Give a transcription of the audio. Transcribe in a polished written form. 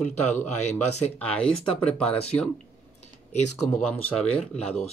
Resultado, en base a esta preparación, es como vamos a ver la dosis.